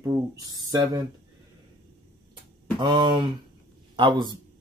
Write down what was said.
April 7th. I was